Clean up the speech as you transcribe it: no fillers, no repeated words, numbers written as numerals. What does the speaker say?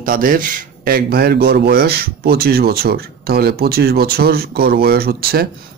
তাদের এক ভাইয়ের গড় বয়স 25 বছর, তাহলে 25 বছর গড় বয়স হচ্ছে।